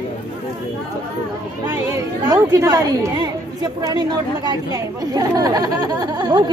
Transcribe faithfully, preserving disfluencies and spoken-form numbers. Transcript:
बहू कितना तारी? इसे पुराने नोट लगा के लाए। बहू।